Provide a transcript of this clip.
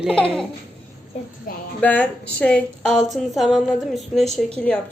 Çok güzel ya. Ben altını tamamladım, üstüne şekil yapacağım.